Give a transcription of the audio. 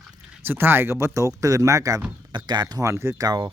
สุดท้ายก็บ่ตก ตื่นมากับอากาศร้อนคือเก่า